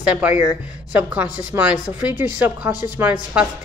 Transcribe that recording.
Sent by your subconscious mind. So feed your subconscious mind's positivity.